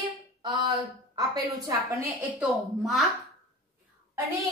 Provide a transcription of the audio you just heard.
આપેલું છે આપણને, એક તો માપ અને